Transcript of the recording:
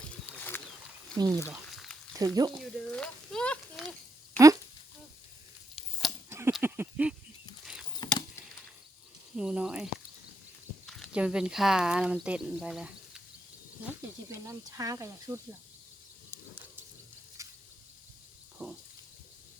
มีบ่ ถืกอยู่ มีอยู่เด้อ ฮะ งูน้อย จะมันเป็นขานะ มันเต้นไปแล้ว เนาะ จะสิเป็นนั่นช้างก็อยากสุดแล้ว โอ้